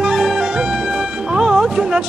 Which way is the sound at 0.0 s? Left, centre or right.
Centre.